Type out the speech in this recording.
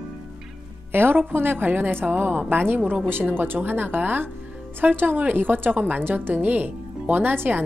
에어로폰에 관련해서 많이 물어보시는 것 중 하나가 설정을 이것저것 만졌더니 원하지 않는